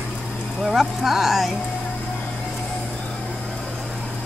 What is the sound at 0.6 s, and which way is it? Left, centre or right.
Speech, centre.